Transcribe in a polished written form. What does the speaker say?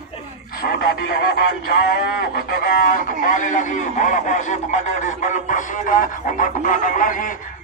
Sudah dilakukan jauh ke tengah, kembali lagi bola kuasai pemain dari Persida, umpan ke belakang lagi.